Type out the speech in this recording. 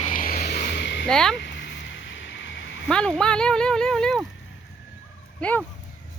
แหลม มาลูกมาเร็วเร็วเร็วเร็ว เร็ว